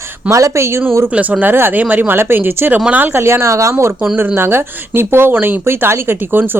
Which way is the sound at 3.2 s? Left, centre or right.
Right.